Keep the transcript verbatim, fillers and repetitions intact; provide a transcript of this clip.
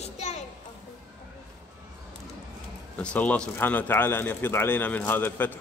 نسأل الله سبحانه وتعالى أن يفيض علينا من هذا الفتح.